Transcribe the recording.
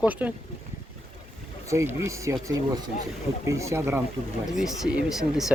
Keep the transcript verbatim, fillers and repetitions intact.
Коштує? Цей двісті, а цей вісімдесят. Тут п'ятдесят грам, тут двадцять. двісті вісімдесят.